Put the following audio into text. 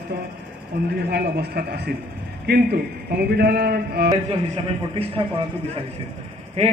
সন্দিহান অৱস্থাত আছিল, কিন্তু সংবিধানৰ ৰাজ্য হিচাপে প্ৰতিষ্ঠা কৰাটো বিচাৰিছিল। সেয়ে।